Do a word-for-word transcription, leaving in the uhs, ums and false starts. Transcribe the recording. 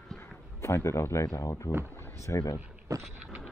Find that out later how to say that.